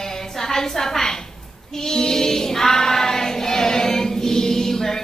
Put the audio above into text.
So how do you spell pint? P-I-N-T. Very